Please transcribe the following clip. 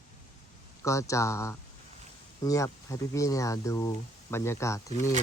ก็จะ เงียบให้พี่ๆเนี่ยดูบรรยากาศที่นี่